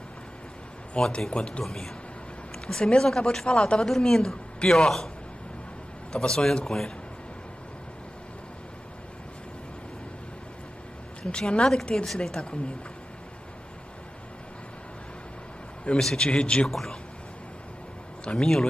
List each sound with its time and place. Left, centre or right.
0.9 s a man's voice: centre
1.6 s speech: centre
3.8 s speech: centre
6.1 s speech: centre
11.2 s speech: left
16.0 s speech: centre
16.6 s speech: centre
18.2 s speech: centre